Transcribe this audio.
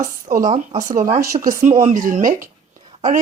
Asıl olan şu kısmı 11 ilmek. Araya